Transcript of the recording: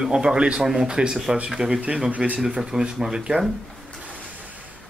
En parler sans le montrer, c'est pas super utile, donc je vais essayer de le faire tourner sur ma bécane.